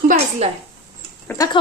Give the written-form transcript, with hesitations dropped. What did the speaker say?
भाजलाय. आता.